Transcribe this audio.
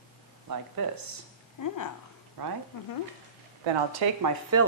Like this. Oh. Right? Mm-hmm. Then I'll take my filling.